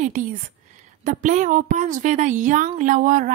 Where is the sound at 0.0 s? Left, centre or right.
Right.